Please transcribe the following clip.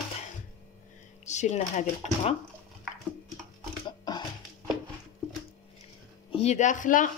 شلنا هذه القطعة، هي داخلة.